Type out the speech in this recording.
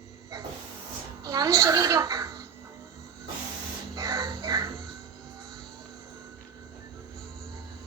Yanlış yere gidiyorum.